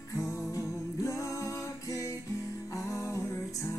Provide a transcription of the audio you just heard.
Complicate our time.